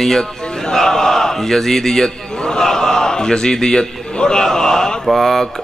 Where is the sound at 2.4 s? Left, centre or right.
Left.